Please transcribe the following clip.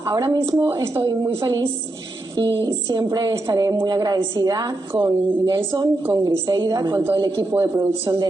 Ahora mismo estoy muy feliz y siempre estaré muy agradecida con Nelson, con Griseida, con todo el equipo de producción de